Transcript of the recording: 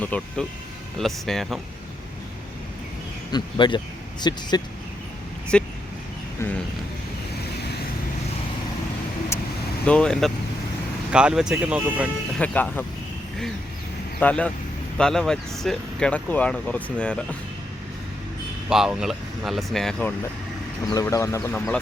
തൊട്ടു, നല്ല സ്നേഹം. By, sit sit sit. ഇതോ എന്റെ കാൽ വെച്ചേക്ക് നോക്ക് ഫ്രണ്ട്. തല തല വച്ച് കിടക്കുവാണ് കുറച്ച് നേരം. പാവങ്ങൾ, നല്ല സ്നേഹമുണ്ട്. നമ്മളിവിടെ വന്നപ്പോൾ നമ്മളെ.